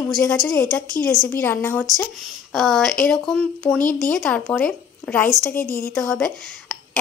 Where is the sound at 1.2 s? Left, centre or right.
Centre.